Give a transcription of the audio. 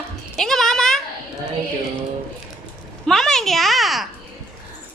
எங்க மாமா? Thank you. மாமா எங்கயா?